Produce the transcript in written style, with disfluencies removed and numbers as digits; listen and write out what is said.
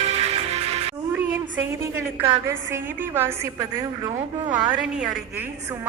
சூரியன் செய்திகளுக்காக செய்தி வாசிப்பது ரோபோ. ஆரணி அருகில் சுமார்.